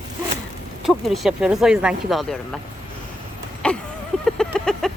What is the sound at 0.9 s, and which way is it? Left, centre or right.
Speech, centre.